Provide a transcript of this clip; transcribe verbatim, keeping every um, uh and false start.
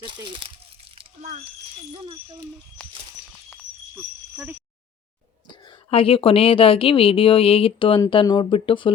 ಜೊತೆಗೆ. ಹಾಗೆ ಕೊನೆಯದಾಗಿ ವಿಡಿಯೋ ಹೇಗಿತ್ತು ಅಂತ ನೋಡಿಬಿಟ್ಟು ಫುಲ್.